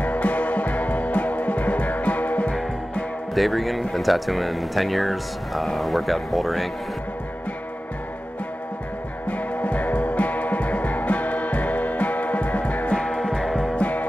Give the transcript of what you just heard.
Dave Regan, been tattooing 10 years, work out in Boulder Ink.